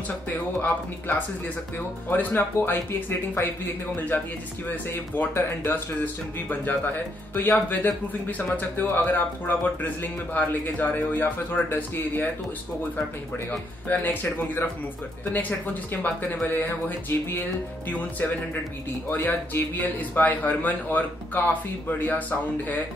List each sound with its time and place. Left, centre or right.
0.6 s speech: left
13.5 s speech: left